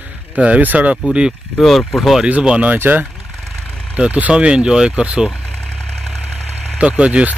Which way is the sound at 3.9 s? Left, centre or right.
Right.